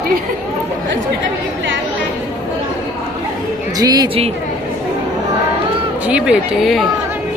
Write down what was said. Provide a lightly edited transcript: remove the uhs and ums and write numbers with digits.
जी जी जी बेटे।